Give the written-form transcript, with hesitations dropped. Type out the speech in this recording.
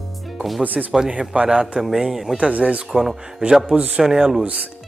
Como vocês podem reparar também, muitas vezes quando eu já posicionei a luz.